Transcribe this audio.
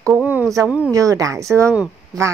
Cũng giống như đại dương. Và.